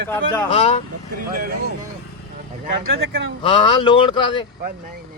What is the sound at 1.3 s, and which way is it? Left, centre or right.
Speech, right.